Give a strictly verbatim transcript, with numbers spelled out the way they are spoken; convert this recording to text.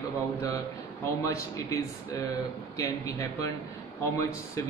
About the how much it is uh, can be happen, how much severe.